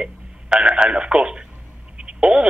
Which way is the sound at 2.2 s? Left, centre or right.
Right.